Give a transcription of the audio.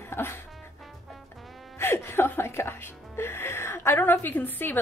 Oh my gosh. I don't know if you can see, but